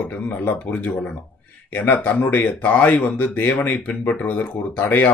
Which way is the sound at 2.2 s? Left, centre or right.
Left.